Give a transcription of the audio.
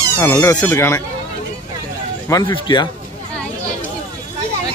ആ നല്ല രസമുണ്ട് കാണാൻ. 150.